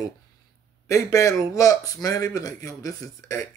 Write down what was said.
They battle Lux, man. They be like, yo, this is